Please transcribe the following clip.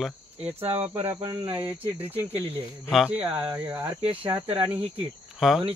याचा वापर आपण याची ड्रिचिंग केलेली आहे. RPS 76 आणि ही किट दोन्ही.